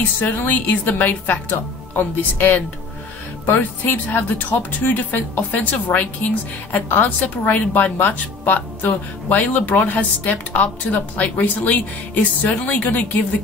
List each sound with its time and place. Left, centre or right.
0.0 s a woman's voice: left